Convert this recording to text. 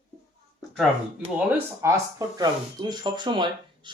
Trouble. You always ask for trouble. তুমি সবসময়।